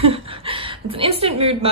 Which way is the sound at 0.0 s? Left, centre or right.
Centre.